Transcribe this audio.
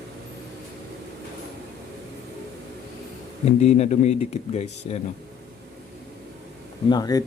Hindi na dumidikit guys. Ayan o. Nakita.